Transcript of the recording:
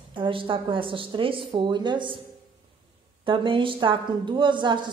Ela está com essas três folhas. Também está com duas hastes.